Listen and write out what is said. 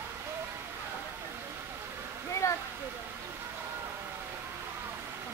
狙ってる。